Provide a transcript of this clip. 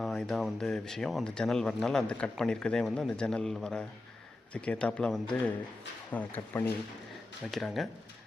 இதான் வந்து விஷயம். அந்த ஜன்னல் வரனால அந்த கட் பண்ணியிருக்கிறதே வந்து அந்த ஜன்னல் வர இதுக்கு ஏற்றாப்புல வந்து கட் பண்ணி வைக்கிறாங்க.